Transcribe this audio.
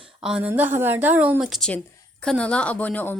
Anında haberdar olmak için kanala abone olmayı.